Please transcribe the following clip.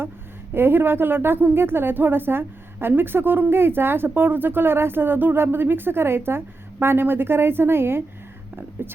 हिरवा कलर टाकून घेतलेला आहे थोडासा आणि मिक्स करून घ्यायचा. असं पावडरचा कलर असला तर दुधामध्ये मिक्स करायचा, पाण्यामध्ये करायचं नाही आहे.